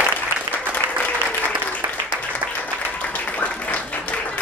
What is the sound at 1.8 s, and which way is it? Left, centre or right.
Applause, right.